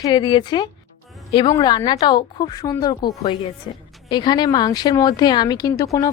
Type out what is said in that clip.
ছেড়ে দিয়েছে এবং রান্নাটাও খুব সুন্দর কুক হয়ে গেছে। এখানে মাংসের মধ্যে আমি কিন্তু কোনো